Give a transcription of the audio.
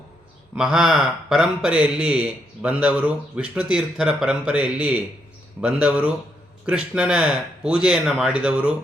ಮಹಾ ಪರಂಪರೆಯಲ್ಲಿ ಬಂದವರು, ವಿಷ್ಣುತೀರ್ಥರ ಪರಂಪರೆಯಲ್ಲಿ ಬಂದವರು, ಕೃಷ್ಣನ ಪೂಜೆಯನ್ನು ಮಾಡಿದವರು.